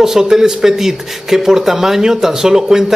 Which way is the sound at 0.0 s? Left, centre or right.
Centre.